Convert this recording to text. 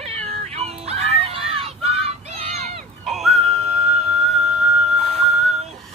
Hear you. Aye, aye, Captain! Oh!